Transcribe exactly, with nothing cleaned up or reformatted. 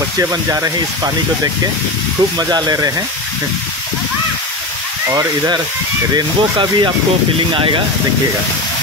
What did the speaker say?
बच्चे बन जा रहे हैं इस पानी को देख के, खूब मजा ले रहे हैं। और इधर रेनबो का भी आपको फीलिंग आएगा, देखिएगा।